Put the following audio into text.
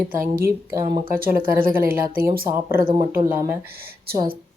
தங்கி மக்காச்சோள கருதுகள் எல்லாத்தையும் சாப்பிட்றது மட்டும் இல்லாமல்.